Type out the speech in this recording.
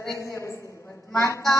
रही है उसे वर्तमान काल।